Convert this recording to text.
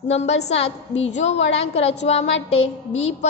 Number 7, બીજો વળાંક રચવા માટે બી.